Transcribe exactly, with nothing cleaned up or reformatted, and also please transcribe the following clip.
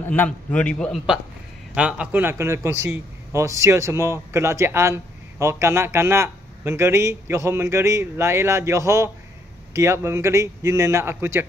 Enam dua ribu empat. Ha, aku nak kena kongsi oh share semua kerajaan, oh kanak-kanak Nenggiri, Johor Nenggiri, Laila Johor, Kiap Nenggiri, ini nak aku cakap.